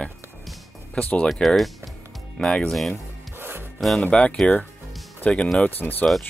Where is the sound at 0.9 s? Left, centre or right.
Left.